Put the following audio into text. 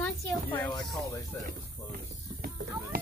Want to see a horse? Yeah, well, I called. They said it was closed.